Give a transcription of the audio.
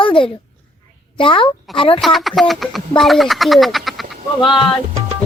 দিল, যাও আরো ঠাপ খেয়ে বাড়ি আসতে হবে। ও ভাই।